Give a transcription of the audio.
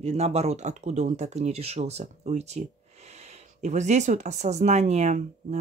Или наоборот, откуда он так и не решился уйти. И вот здесь вот осознание.